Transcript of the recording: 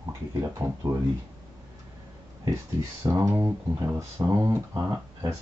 O que que ele apontou ali? Restrição com relação a essa.